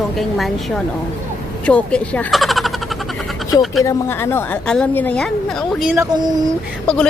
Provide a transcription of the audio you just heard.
Chungking Mansion, oh. Choke siya. Choke ng mga ano, alam niyo na yan. Huwag niyo na akong pagulo.